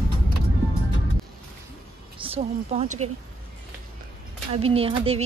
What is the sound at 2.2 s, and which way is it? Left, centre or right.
Speech, centre.